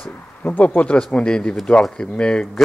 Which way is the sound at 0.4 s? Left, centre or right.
Left.